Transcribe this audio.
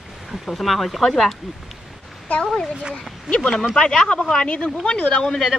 确实蛮好吃。好吃吧？嗯。带我回去。你不那么摆家好不好啊？你跟哥哥留到我们在这。